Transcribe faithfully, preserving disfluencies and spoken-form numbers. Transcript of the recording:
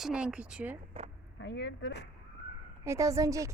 En küçüğü. Hayır, dur. Evet, az önceki.